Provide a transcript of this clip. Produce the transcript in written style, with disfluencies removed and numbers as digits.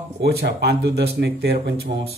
ઓછા 5 દુ 10 ને 1 13 પંચમાંશ.